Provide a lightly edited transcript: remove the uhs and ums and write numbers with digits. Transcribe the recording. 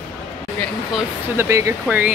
We're getting close to the big aquarium.